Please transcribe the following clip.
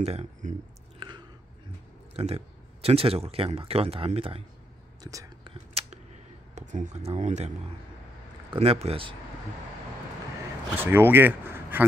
근데 전체적으로 그냥 막 교환 다 합니다. 전체 그냥 부품 나오는데 뭐 끝내보야지. 그래서 요게 한.